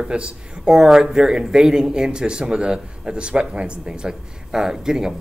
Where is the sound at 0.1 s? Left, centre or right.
Centre.